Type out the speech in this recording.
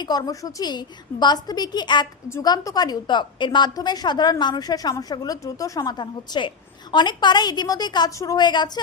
কর্মসূচি বাস্তবিকই এক যুগান্তকারী উদ্যোগ। এর মাধ্যমে সাধারণ মানুষের সমস্যাগুলো দ্রুত সমাধান হচ্ছে। অনেক পাড়ায় ইতিমধ্যেই কাজ শুরু হয়ে গেছে।